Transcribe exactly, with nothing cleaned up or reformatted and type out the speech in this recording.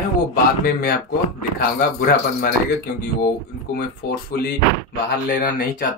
वो बाद में मैं आपको दिखाऊंगा, बुरा मत मानेगा क्योंकि वो उनको मैं फोर्सफुली बाहर लेना नहीं चाहता।